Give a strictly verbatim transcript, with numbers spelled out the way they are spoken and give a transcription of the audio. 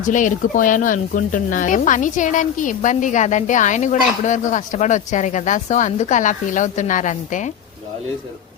మధ్యలో ఇరుక్కుపోయాను అనుకుంటున్నారు. అంటే పని చేయడానికి ఇబ్బంది కాదంటే ఆయన కూడా ఇప్పటి వరకు కష్టపడి వచ్చారు కదా, సో అందుకు అలా ఫీల్ అవుతున్నారు అంతే.